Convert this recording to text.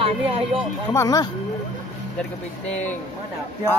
Ini ayo. Ke mana? Cari kepiting. Mana?